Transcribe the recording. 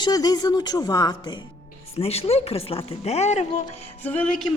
Десь заночувати. Знайшли креслате дерево з великим.